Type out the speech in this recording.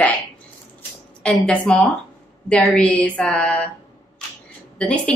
Bag. And there's more. There is the next thing.